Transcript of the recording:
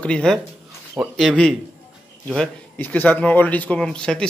बकरी है और ये भी जो है इसके साथ में ऑलरेडी इसको हम 37।